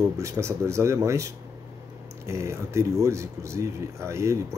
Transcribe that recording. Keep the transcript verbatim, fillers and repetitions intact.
Sobre os pensadores alemães, é, anteriores inclusive a ele.